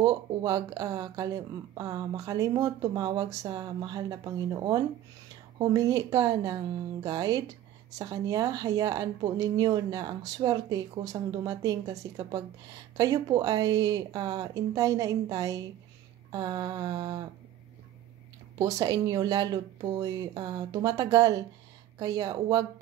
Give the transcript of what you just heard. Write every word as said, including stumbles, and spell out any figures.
Huwag uh, kalim- uh, makalimot tumawag sa mahal na Panginoon. Humingi ka ng guide sa Kanya. Hayaan po ninyo na ang swerte kusang dumating kasi kapag kayo po ay uh, intay na intay uh, po sa inyo, lalo po uh, tumatagal. Kaya huwag.